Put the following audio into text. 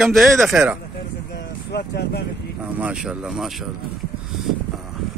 کوم ځای د خیره؟ سوات چارباغ. ماشاءالله ماشاءالله.